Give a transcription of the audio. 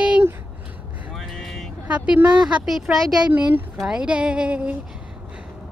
Morning. Happy Friday, I mean. Friday.